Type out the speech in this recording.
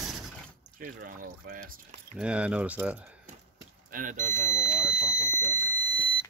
She's running a little fast. Yeah, I noticed that. And it does have a water pump hooked up.